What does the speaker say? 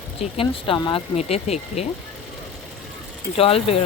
Chicken stomach মেটে থেকে জল।